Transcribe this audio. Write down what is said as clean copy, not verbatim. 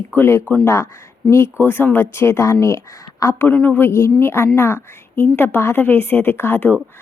సిగ్గు లేకుండా నీ కోసం వచ్చేదాన్ని. అప్పుడు నువ్వు ఎన్ని అన్నా ఇంత బాధ వేసేది కాదు.